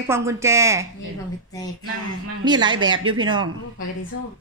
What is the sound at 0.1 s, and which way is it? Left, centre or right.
Speech, centre.